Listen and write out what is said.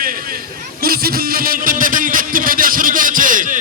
কুরুচিপূর্ণ মন্তব্য এবং বক্তব্য দেওয়া শুরু করেছে।